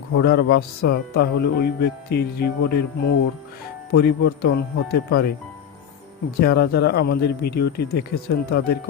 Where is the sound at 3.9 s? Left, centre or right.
Left.